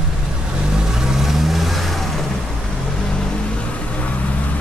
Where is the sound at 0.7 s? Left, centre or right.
Centre.